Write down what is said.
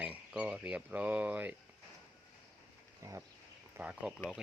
ก็เรียบร้อย นะครับฝาครอบล้อก็